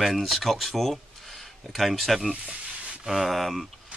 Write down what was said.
Men's Cox 4 that came 7th.